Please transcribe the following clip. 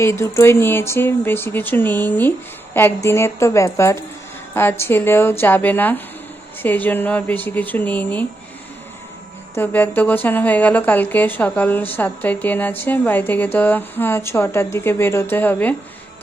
এই দুটোই নিয়েছি, বেশি কিছু নিইনি, একদিনের তো ব্যাপার, আর ছেলেও যাবে না, সেই জন্য বেশি কিছু নিইনি। তো ব্যাগ তো গোছানো হয়ে গেল। কালকে সকাল 7টায় ট্রেন আছে, বাড়ি থেকে তো 6টার দিকে বেরোতে হবে।